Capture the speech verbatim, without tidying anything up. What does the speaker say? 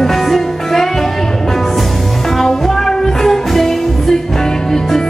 To face my worries and things to give you to.